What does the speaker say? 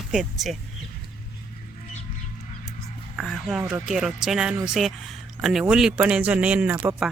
સફેદ છે. આ હોરો કેરો ચણાનું છે અને ઓલી પણ જો નયનના પપ્પા.